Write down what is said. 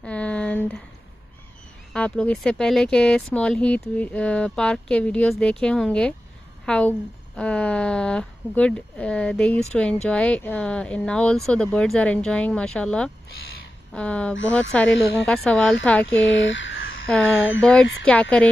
And आप लोग इससे पहले के small Heath park के वीडियोस देखे होंगे, how good they used to enjoy, and now also the birds are enjoying, माशाल्लाह। बहुत सारे लोगों का सवाल था कि बर्ड्स क्या करें।